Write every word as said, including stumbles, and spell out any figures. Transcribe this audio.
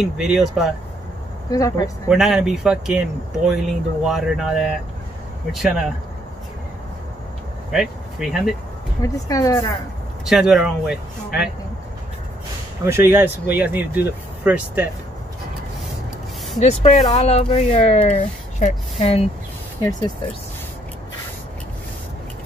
Videos, but This is our first time. We're not gonna be fucking boiling the water and all that. We're just gonna, right? Free hand it. We're just gonna do it our, Just gonna do it our own way. Alright. I'm gonna show you guys what you guys need to do the first step. Just spray it all over your shirt and your sister's.